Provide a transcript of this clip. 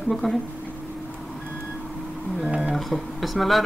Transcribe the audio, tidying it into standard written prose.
بکنیم. خب، بسم الله.